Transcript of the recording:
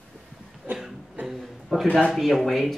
But could that be a way